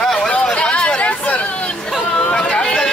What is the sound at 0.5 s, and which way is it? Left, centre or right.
Hubbub, left.